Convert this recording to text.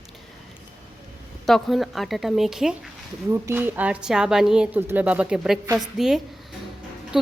তখন আটাটা মেখে রুটি আর চা বানিয়ে তুলতুলে বাবাকে ব্রেকফাস্ট দিয়ে।